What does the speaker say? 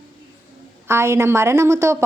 ఆయన మరణముతో.